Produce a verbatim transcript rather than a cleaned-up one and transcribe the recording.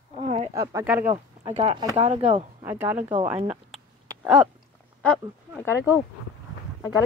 Alright, up. I gotta go. I got, I gotta go. I gotta go. I know. Up, up. I gotta go. I gotta.